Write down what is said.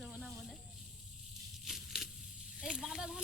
দেবো না বলে। এই বাঁধা ধান।